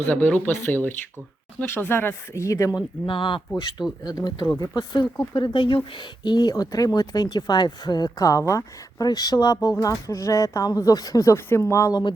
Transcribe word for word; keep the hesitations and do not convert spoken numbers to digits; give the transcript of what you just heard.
Заберу посилочку. Ну що, зараз їдемо на пошту, Дмитрові посилку передаю і отримую двадцять п'ять кава прийшла, бо в нас вже там зовсім зовсім мало. Ми.